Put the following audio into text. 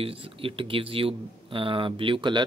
It gives you blue color.